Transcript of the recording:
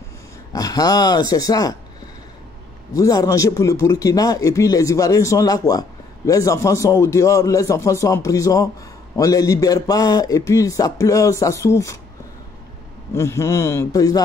Ah, c'est ça. Vous arrangez pour le Burkina et puis les Ivoiriens sont là, quoi. Les enfants sont au dehors, les enfants sont en prison, on ne les libère pas et puis ça pleure, ça souffre. Président.